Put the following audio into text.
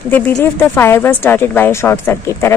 They believe the fire was started by a short circuit. তারা